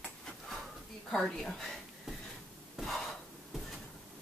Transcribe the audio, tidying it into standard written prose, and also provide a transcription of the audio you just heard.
Cardio.